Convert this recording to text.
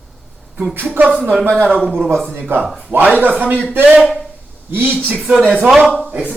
그럼 Q값은 얼마냐라고 물어봤으니까 y가 3일 때 이 직선에서 x.